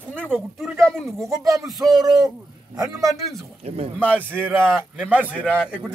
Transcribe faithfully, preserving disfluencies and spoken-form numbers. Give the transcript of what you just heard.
Kumirwe kuturika munhu ruoko pamusoro. Handi mandinzwa? Mazera nemazera ekuti.